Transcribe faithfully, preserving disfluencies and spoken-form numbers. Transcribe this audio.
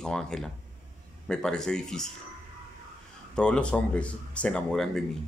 Ángela, me parece difícil. Todos los hombres se enamoran de mí.